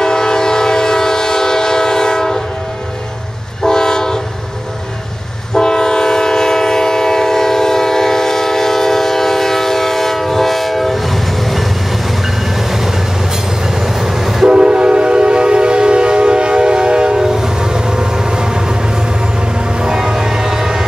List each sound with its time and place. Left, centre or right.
0.0 s train: left
3.6 s train: centre
5.5 s train: left; by 11.6 s centre
12.5 s train: centre
14.4 s train: right
19.8 s train: centre